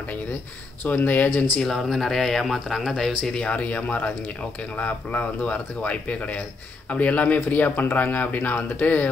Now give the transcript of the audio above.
மாட்டேங்குது. ஸோ இந்த ஏஜென்சியில் வந்து நிறையா ஏமாத்துறாங்க. தயவுசெய்து யாரும் ஏமாறாதீங்க, ஓகேங்களா? அப்படிலாம் வந்து வரத்துக்கு வாய்ப்பே கிடையாது. அப்படி எல்லாமே ஃப்ரீயாக பண்ணுறாங்க அப்படின்னா வந்துட்டு.